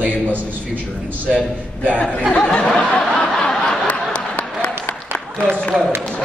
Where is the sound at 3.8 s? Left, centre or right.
Left.